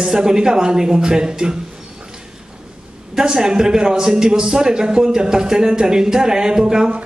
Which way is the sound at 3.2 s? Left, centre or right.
Centre.